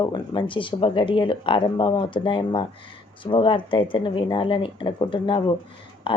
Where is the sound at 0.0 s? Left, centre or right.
Centre.